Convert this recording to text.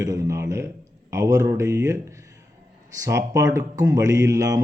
அவருடைய சாப்பாடுக்கும் வழி இல்லாமல்.